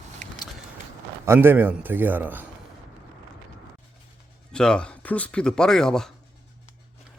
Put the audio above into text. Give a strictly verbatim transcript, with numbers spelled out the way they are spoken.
안 되면 되게 하라. 자, full speed 빠르게 가봐.